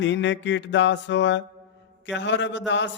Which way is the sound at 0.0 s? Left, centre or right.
Left.